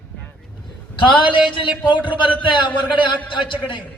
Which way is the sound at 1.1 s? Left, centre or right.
Left.